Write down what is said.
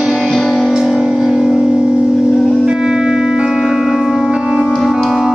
(no speech)